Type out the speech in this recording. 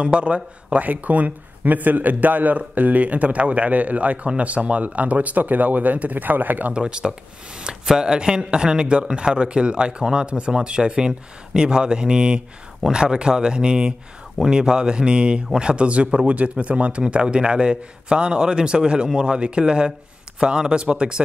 من برا راح يكون مثل ال dialer اللي انت متعود عليه، ال icon نفسه مال Android stock، إذا انت تبي تحوله حق Android stock. فالحين إحنا نقدر نحرك الايقونات مثل ما أنتم شايفين، نجيب هذا هني ونحرك هذا هني ونجيب هذا هني ونحط ال Super Widget مثل ما أنتم متعودين عليه. فأنا already مسوي هالأمور هذه كلها، فأنا بس بطق.